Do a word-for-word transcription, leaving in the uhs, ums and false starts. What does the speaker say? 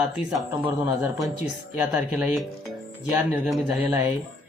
तीस ऑक्टोबर दोन हजार पंचवीस या तारखेला एक जी आर निर्गमित झालेला आहे.